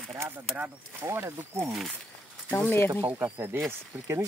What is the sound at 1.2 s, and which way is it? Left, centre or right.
Speech, right.